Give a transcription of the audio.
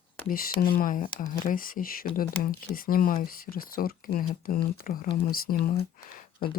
Більше немає агресії щодо доньки. Знімаю всі розсорки, негативну програму знімаю.